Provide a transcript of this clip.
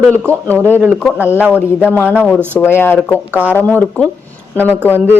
உடலுக்கும் நுரையீரலுக்கும் நல்லா ஒரு இதமான ஒரு சுவையாக இருக்கும். காரமும் இருக்கும், நமக்கு வந்து.